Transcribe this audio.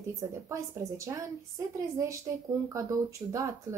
Fetiță de 14 ani se trezește cu un cadou ciudat.